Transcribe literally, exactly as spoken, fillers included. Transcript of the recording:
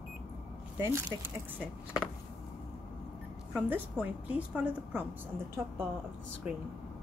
Then click Accept. From this point, please follow the prompts on the top bar of the screen.